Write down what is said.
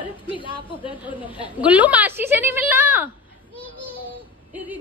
मिलाप हो रहा है दोनों। गुल्लू मासी से नहीं मिलना।